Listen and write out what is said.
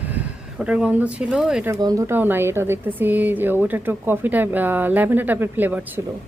ওটার গন্ধ ছিল, এটার গন্ধটাও নাই। এটা দেখতেছি যে ওইটা একটু coffee type, lavender টাইপের ফ্লেভার ছিল।